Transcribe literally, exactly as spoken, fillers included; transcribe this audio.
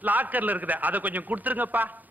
லாக்கர்ல இருக்குது, அதை கொஞ்சம் கொடுத்துருங்கப்பா.